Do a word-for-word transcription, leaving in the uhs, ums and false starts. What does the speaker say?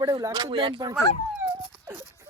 પડે એવું લાગતું જ નહીં પણ.